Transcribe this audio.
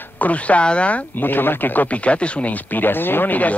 Cruzada. Mucho más que copycat, es una inspiración.